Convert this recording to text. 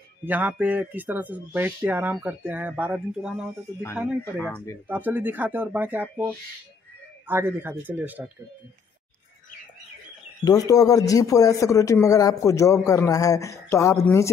यहाँ पे किस तरह से बैठते आराम करते हैं। 12 दिन तो रहना होता है तो दिखाना ही पड़ेगा। हाँ, तो आप चलिए दिखाते हैं और बाकी आपको आगे दिखाते हैं। चलिए स्टार्ट करते हैं। दोस्तों अगर G4S security में अगर आपको जॉब करना है तो आप नीचे।